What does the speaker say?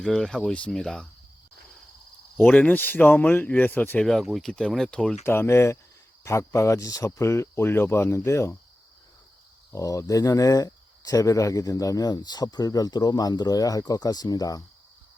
하고 있습니다. 올해는 실험을 위해서 재배하고 있기 때문에 돌담에 박바가지 섭을 올려보았는데요. 내년에 재배를 하게 된다면 섭을 별도로 만들어야 할 것 같습니다.